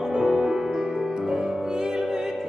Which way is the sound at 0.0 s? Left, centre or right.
Centre.